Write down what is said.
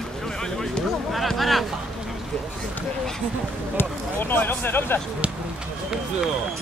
Dobře, dobře.